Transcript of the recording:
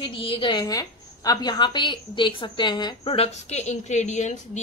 दिए गए हैं, आप यहाँ पे देख सकते हैं प्रोडक्ट्स के इंग्रेडिएंट्स।